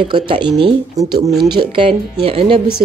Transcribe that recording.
Kotak ini untuk menunjukkan yang anda.